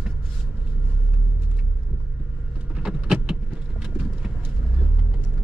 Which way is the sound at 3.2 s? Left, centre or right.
Right.